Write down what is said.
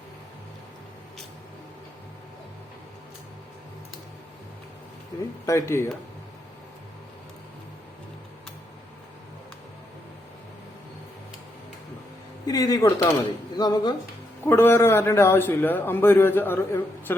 ഇനി ടൈറ്റ് ചെയ്യുക. ഈ രീതിയിൽ കൊടുത്താൽ മതി. ഇത് നമുക്ക് കോഡ് വയർ മാറ്റേണ്ട ആവശ്യമില്ല. 50 രൂപ.